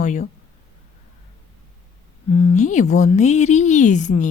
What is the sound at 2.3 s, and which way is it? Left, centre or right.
Speech, centre.